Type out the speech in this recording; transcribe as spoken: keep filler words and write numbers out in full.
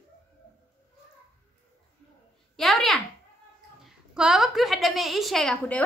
Yaa waryaan, koobabkii waxa dhameey ii sheegaa ku dhe.